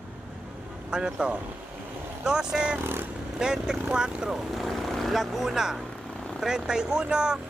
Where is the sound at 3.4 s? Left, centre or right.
Centre.